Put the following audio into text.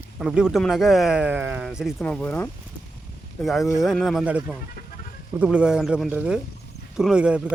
நம்ம இப்படி விட்டோம்னாக்கா செடி சுத்தமாக போயிடும். அதுக்கு தான் என்ன மருந்து அடிப்போம். குருத்து புழு கண்ட்ரோல் பண்ணுறது, துருநோய் எப்படி.